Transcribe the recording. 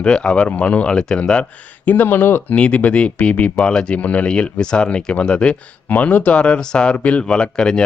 என்று அவர் மனு அளித்திருந்தார். இந்த மனு நீதிபதி PB Balaji முன்னிலையில் விசாரணைக்கு வந்தது. மனுதாரர் சார்பில் வழக்கறிஞர்